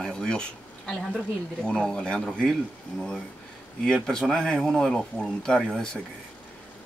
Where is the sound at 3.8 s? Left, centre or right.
Centre.